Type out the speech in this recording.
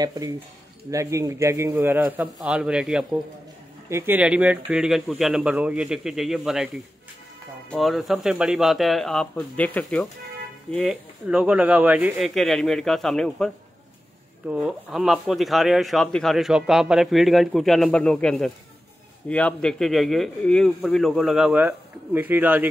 Capri, lagging, jegging वगैरह सब all variety आपको एक ही रेडीमेड फील्डगंज कूचा नंबर 9। ये देखते जाइए वैरायटी। और सबसे बड़ी बात है, आप देख सकते हो ये लोगो लगा हुआ है जी एक ही रेडीमेड का सामने ऊपर। तो हम आपको दिखा रहे हैं, शॉप दिखा रहे हैं। शॉप कहाँ पर है? फील्डगंज कूचा नंबर 9 के अंदर। ये आप देखते जाइए, ये ऊपर भी लोगो लगा हुआ है मिश्री लाल जी।